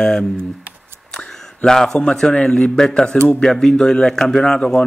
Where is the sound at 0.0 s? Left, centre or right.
Centre.